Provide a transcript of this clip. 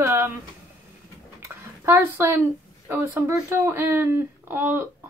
Power Slam, it was Humberto and all.